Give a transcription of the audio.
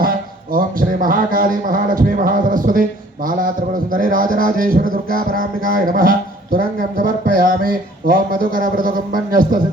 ఓం శ్రీ మహాకాళీ మహాలక్ష్మీ మహాసరస్వతి మాలా త్రిపుర సుందరి రాజరాజేశ్వరి దుర్గా పరాంబికాయ నమః. తురంగం సమర్పయామి. ఓం మధుకర వ్రతకంబన్యస్త.